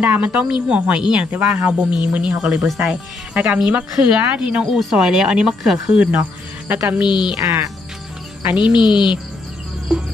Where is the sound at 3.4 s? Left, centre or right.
Centre.